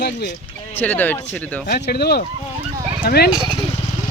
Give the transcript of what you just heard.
থাকবে। ছেড়ে দাও, এটা ছেড়ে দাও। হ্যাঁ, ছেড়ে দেবো। আমিন।